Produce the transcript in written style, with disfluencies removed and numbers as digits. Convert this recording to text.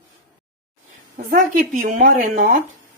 Закипів маринад.